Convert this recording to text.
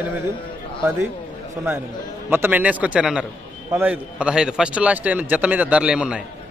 8 10 08. మొత్తం ఎన్ని వేసుకొచ్చారన్నారు? 15. 15. First last ఏమి జత మీద ధరలు ఏమున్నాయి?